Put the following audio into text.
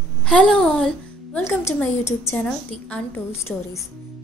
Hello all, welcome to my YouTube channel, The Untold Stories.